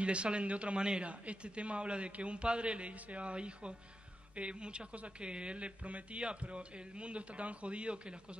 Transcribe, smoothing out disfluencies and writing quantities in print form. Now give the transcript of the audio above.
Y le salen de otra manera. Este tema habla de que un padre le dice a hijo muchas cosas que él le prometía, pero el mundo está tan jodido que las cosas